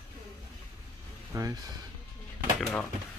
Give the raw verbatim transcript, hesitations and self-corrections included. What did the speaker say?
Nice. Check it out.